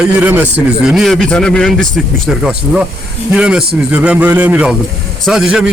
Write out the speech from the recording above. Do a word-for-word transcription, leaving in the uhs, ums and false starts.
Giremezsiniz diyor. Niye? Bir tane mühendis dikmişler karşısında. Giremezsiniz diyor. Ben böyle emir aldım. Sadece.